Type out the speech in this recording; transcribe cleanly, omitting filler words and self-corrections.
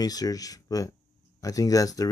Research, but I think that's the